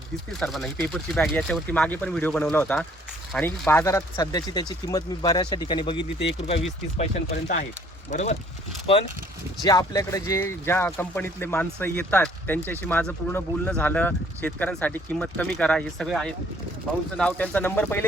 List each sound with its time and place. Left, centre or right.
0.3 s speech: centre; by 8.4 s left
9.6 s speech: centre